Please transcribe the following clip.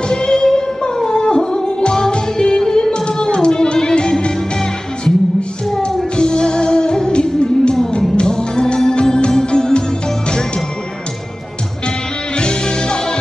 的梦，我的梦，就像这雨蒙蒙。